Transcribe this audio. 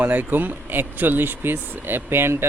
আলাইকুম। 41 piece pant.